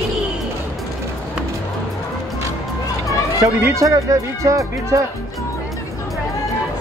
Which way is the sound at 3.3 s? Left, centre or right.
Right.